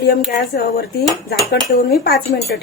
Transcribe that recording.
Medium gas वरती झाकण ठेवून मी 5 मिनिटं.